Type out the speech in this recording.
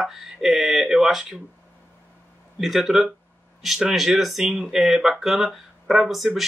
Eu acho que literatura estrangeira, assim, é bacana para você buscar.